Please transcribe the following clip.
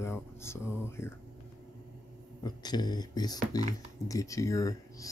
Out. So here. Okay, basically get you your